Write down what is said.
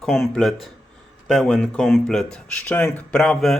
Komplet, pełen komplet szczęk, prawe.